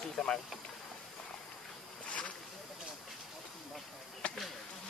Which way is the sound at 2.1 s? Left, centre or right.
Left.